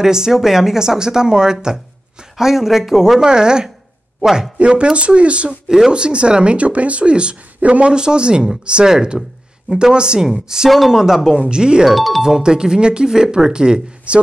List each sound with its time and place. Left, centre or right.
0.0 s speech: centre
11.5 s speech: centre
11.9 s speech: centre
12.2 s speech: centre